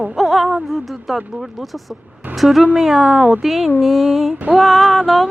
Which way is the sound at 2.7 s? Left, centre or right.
Centre.